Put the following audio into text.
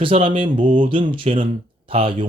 그 사람의 모든 죄는 다